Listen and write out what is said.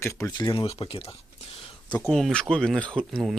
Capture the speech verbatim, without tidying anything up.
Таких поліетиленових пакетах. В такому мішкові не, хо- ну, не.